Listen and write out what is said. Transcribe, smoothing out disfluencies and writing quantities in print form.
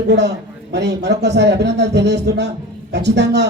కూడా మరి మరొకసారి అభినందనలు తెలియజేస్తున్నా. ఖచ్చితంగా.